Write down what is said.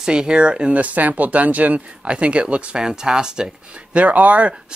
See here in the sample dungeon, I think it looks fantastic. There are